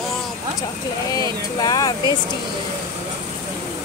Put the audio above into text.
Chocolate, wow, tasty.